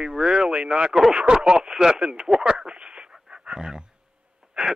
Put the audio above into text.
Rarely knock over all seven dwarfs. Wow.